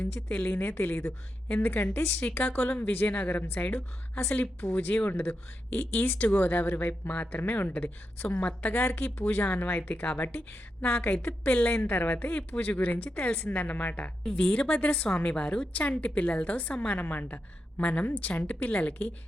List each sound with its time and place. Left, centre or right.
0.0 s speech: left
1.9 s a woman's voice: left
2.2 s speech: left
3.7 s a woman's voice: left
4.3 s speech: left
14.3 s a woman's voice: centre; by 17.4 s left
17.7 s a woman's voice: left